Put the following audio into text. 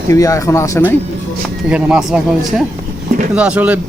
কেউই এখনো আসে নাই। এখানে মাছ রাখা হয়েছে, কিন্তু আসলে।